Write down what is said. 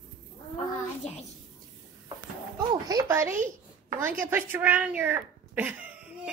Oh, hey, buddy. You want to get pushed around in your...